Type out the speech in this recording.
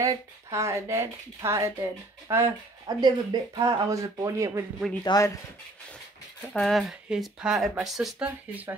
Pa and Nan, Pa and Nan. I never met Pa. I wasn't born yet when he died. Here's Pa and my sister. Here's my